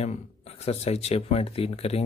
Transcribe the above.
हम एक्सरसाइज 6.3 करेंगे।